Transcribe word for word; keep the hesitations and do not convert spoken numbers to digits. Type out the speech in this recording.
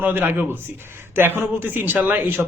দিন আগেও বলছি, তো এখনো বলতেছি, ইনশাল্লাহ এই সপ্তাহে।